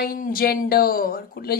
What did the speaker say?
Gender. कुठलं?